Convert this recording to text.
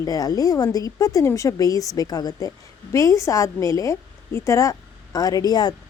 ಅಲ್ಲಿ ಒಂದು 20 ನಿಮಿಷ ಬೇಯಿಸಬೇಕಾಗತ್ತೆ. ಬೇಯಿಸಾದಮೇಲೆ ಈ ಥರ ರೆಡಿ.